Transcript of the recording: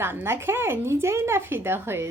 রান্না খেয়ে নিজেই না ফিদা হয়ে।